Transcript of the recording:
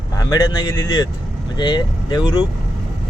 भांबेड्यांना गेलेली आहेत, म्हणजे देवरुख.